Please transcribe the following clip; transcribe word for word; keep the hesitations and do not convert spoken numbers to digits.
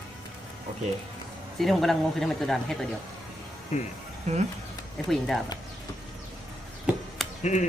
โอเค สิ่งที่ผมกำลังงงคือทำไมตัวดาบแค่ตัวเดียว อืม หืม ไอ้ผู้หญิงดาบอะ อืม